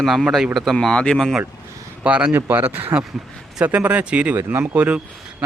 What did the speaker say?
നമ്മുടെ ഇവിടുത്തെ മാധ്യമങ്ങൾ പറഞ്ഞ് പരത്താൻ സത്യം പറഞ്ഞാൽ ചിരി വരും. നമുക്കൊരു.